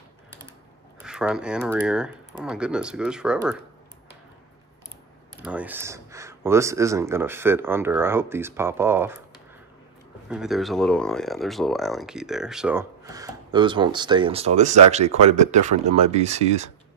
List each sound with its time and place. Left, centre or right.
1.0 s speech: centre
5.4 s speech: centre
10.3 s speech: centre